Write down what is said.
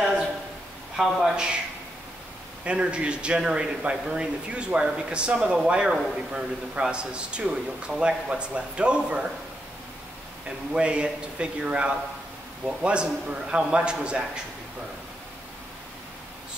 How much energy is generated by burning the fuse wire, because some of the wire will be burned in the process too. You'll collect what's left over and weigh it to figure out what wasn't burned, how much was actually burned.